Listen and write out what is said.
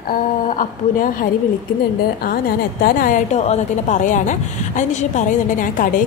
അപ്പുനെ ഹരി വിളിക്കുന്നുണ്ട്. ആ ഞാൻ എത്താനായിട്ടോ എന്നൊക്കെ പറയാണ്. അതിനുശേഷം പറയുന്നുണ്ട് ഞാൻ കടയിൽ